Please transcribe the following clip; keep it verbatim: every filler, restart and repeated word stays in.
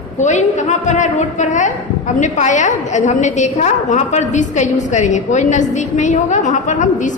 Coin कहाँ पर है? रोड पर है, हमने पाया, हमने देखा, वहाँ पर दिस का यूज़ करेंगे। कोई नज़दीक में ही होगा, वहाँ पर हम दिस।